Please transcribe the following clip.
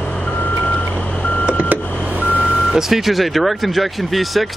This features a direct injection V6,